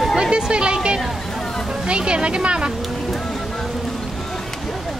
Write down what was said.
Look this way, Lincoln. Lincoln, look at Mama.